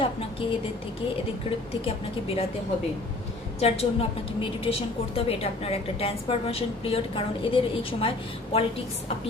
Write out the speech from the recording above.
আপনাকে এদের থেকে, এদের গ্রিপ থেকে আপনাকে বেরাতে হবে, যার জন্য আপনাকে মেডিটেশন করতে হবে। এটা আপনার একটা ট্রান্সফরমেশন পিরিয়ড, কারণ এদের এই সময় পলিটিক্স আপনি।